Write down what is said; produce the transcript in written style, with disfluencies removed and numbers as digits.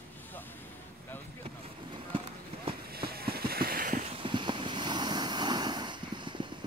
So that was good. Now let's move around really well.